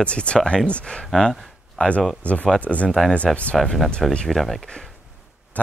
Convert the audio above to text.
Zu 1. Ja, also sofort sind deine Selbstzweifel natürlich wieder weg.